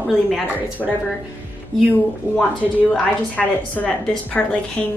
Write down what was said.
Really matter. It's whatever you want to do. I just had it so that this part like hangs.